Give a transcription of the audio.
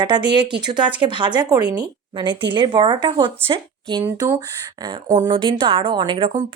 এটা দিয়ে কিছু তো আজকে ভাজা করিনি, মানে তিলের বড়াটা হচ্ছে, কিন্তু অন্যদিন তো আরও অনেক রকম।